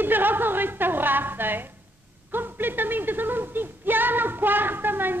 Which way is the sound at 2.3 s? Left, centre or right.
Right.